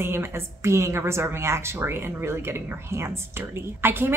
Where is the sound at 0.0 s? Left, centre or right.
Right.